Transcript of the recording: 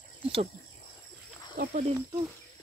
Usog. Apa dito?